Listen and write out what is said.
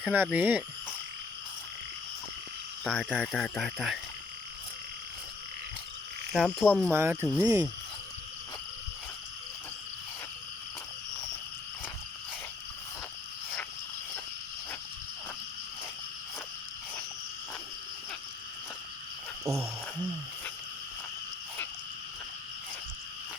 ขนาดนี้ ตายตายตายตายตาย น้ำท่วมมาถึงนี่ โอ้